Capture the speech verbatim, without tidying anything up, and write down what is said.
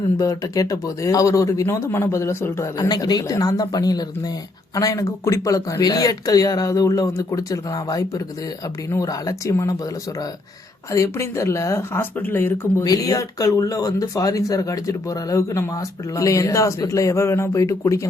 என்பவர்கிட்ட கேட்டபோது அவர் ஒரு வினோதமான பதில சொல்றாரு. அன்னைக்கு நைட்டு நான் தான் பணியில இருந்தேன், ஆனா எனக்கு குடிப்பழக்கம் இல்லை. வெளியாட்கள் யாராவது உள்ள வந்து குடிச்சிருக்கலாம் வாய்ப்பு இருக்குது அப்படின்னு ஒரு அலட்சியமான பதில சொல்றாரு. அது எப்படின்னு தெரியல, ஹாஸ்பிட்டல்ல இருக்கும்போது வெளியாட்கள் உள்ள வந்து ஃபாரின் சரக்கு அடிச்சிட்டு போற அளவுக்கு நம்ம ஹாஸ்பிட்டல் இல்ல எந்த ஹாஸ்பிட்டல்ல எவ வேணா போயிட்டு குடிக்கலாம்.